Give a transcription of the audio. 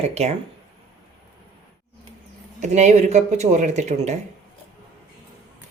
അരയ്ക്കാം. അതിനായി 1 കപ്പ് ചോറെടുത്തിട്ടുണ്ട്.